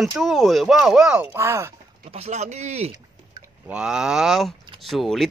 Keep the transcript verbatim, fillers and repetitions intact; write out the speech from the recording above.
Mantul. Wow, wow. Wah, lepas lagi. Wow, sulit.